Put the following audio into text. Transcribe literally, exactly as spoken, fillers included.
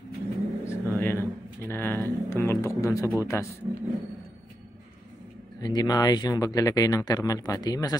So ayan o, yan na tumuldok doon sa butas. So, hindi maayos yung paglalagay ng thermal putty. Masas